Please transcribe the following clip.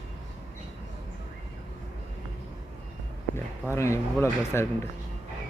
இதை பாருங்கள் எவ்வளோ பெருசாக இருக்குன்ட்டு.